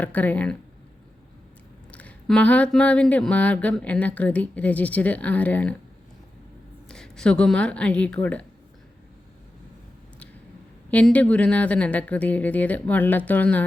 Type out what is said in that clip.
ശർക്കരയാണ്. മഹാത്മാവിന്റെ മാർഗം എന്ന കൃതി രചിച്ചത് ആരാണ്? സുകുമാർ അഴീക്കോട്. എന്റെ ഗുരുനാഥൻ എന്ന കൃതി എഴുതിയത് വള്ളത്തോൾ.